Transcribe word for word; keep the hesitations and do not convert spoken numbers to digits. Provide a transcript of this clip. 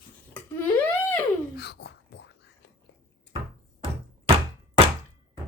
음.